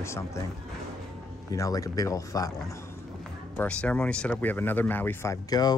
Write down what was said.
Or something, you know, like a big old fat one. For our ceremony setup, we have another Maui 5 Go.